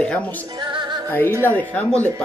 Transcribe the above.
Dejamos, ahí la dejamos, le